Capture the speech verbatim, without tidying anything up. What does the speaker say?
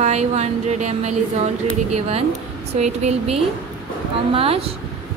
five hundred milliliters is already given, so it will be how much?